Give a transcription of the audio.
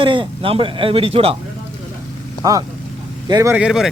ഞാൻ പിടിച്ചൂടാ. ആ, കയറി പോരെ, കയറി പോരെ.